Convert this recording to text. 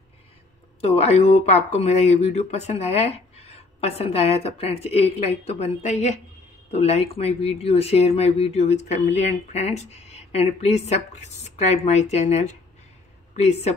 तो I hope आपको मेरा ये वीडियो पसंद आया है। पसंद आया तो फ्रेंड्स एक लाइक तो बनता ही है। तो like my video, share my video with family and friends, and please subscribe my channel. Please.